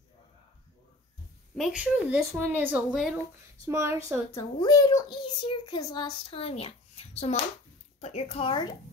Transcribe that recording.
Make sure this one is a little smaller so it's a little easier because last time, yeah. So Mom, put your card.